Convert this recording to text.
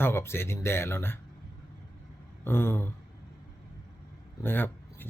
ท่ากับเสียดินแดนแล้วนะ เออ นะครับ